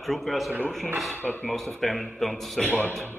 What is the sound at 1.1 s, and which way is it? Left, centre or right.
Speech, left.